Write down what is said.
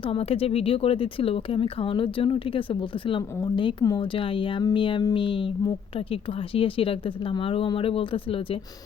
তো আমাকে যে ভিডিও করে দিচ্ছিল ওকে আমি খাওয়ানোর জন্য, ঠিক আছে, বলতেছিলাম অনেক মজা, ইয়াম্মি ইয়াম্মি, মুখটাকে একটু হাসি হাসি রাখতেছিলাম। আরও আমারে বলতেছিল যে।